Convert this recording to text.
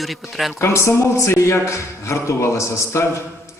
Юрій Петренко. Комсомол — це як гартувалася сталь.